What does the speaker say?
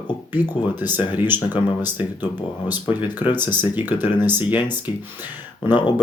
Опікуватися грішниками, вести їх до Бога. Господь відкрив це святій Катерині Сієнській. Вона